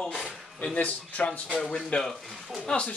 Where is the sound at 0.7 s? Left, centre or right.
Left.